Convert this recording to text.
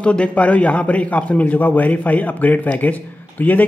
तो देख पा रहे हो यहाँ पर एक ऑप्शन मिल चुका verify upgrade package. तो ये।